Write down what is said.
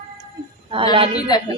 আর দেখেন।